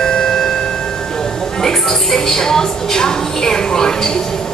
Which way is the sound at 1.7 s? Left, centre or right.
Centre.